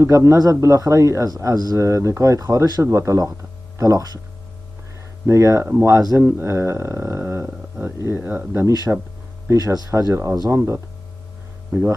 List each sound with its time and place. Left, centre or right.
0.0 s speech: right
1.8 s speech: right
2.8 s speech: right
5.2 s speech: right
8.6 s speech: right